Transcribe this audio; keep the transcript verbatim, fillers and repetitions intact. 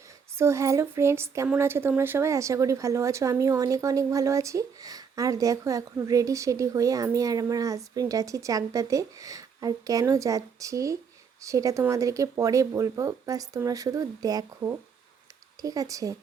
So hello friends, কেমন আছো তোমরা সবাই? আশা করি ভালো আছো। আমিও অনেক অনেক ভালো আছি। আর দেখো এখন রেডি সেডি হয়ে আমি আর আমার হাজব্যান্ড যাচ্ছি চাকদাতে। আর কেন যাচ্ছি সেটা তোমাদেরকে পরে বলবো, বাস তোমরা শুধু দেখো, ঠিক আছে?